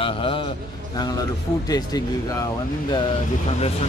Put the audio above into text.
நாங்கள் ஒரு ஃபுட் டேஸ்டிங்குக்காக வந்து இந்த டிஃப்ரெண்ட்.